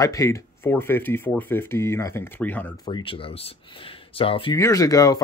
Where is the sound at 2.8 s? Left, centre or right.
Left.